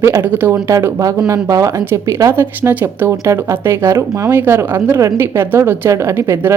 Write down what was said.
అడుగుతూ ఉంటాడు. బాగున్నాను బావా అని చెప్పి రాధాకృష్ణ చెప్తూ ఉంటాడు. అత్తయ్య గారు, మామయ్య గారు అందరూ రండి, పెద్దోడు వచ్చాడు అని పెద్దరాజు.